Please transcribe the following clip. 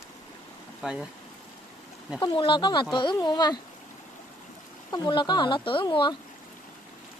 Có mù lo có mà tuổi mù mà. Có mù lo có mà lo tuổi mù.